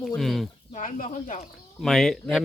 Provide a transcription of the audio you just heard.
หวานบ่ของเจ้า ไม่ถ้า